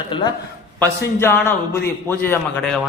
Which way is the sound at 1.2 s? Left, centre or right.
Centre.